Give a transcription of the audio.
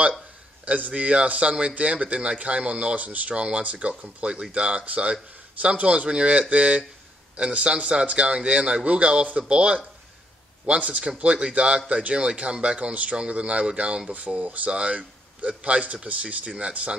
As the sun went down, but then they came on nice and strong once it got completely dark. So sometimes when you're out there and the sun starts going down, they will go off the bite. Once it's completely dark, they generally come back on stronger than they were going before. So it pays to persist in that sun.